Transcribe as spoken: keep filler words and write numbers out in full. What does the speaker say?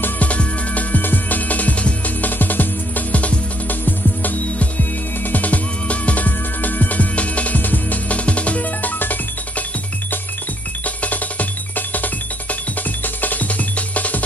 (no speech)